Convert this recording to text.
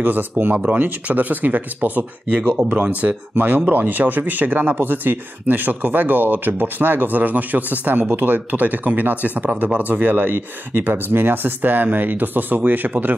Jego zespół ma bronić, przede wszystkim w jaki sposób jego obrońcy mają bronić. A oczywiście gra na pozycji środkowego czy bocznego, w zależności od systemu, bo tutaj tych kombinacji jest naprawdę bardzo wiele i Pep zmienia systemy i dostosowuje się pod